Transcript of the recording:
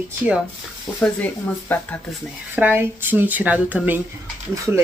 Aqui, ó, vou fazer umas batatas na airfry. Tinha tirado também um filé.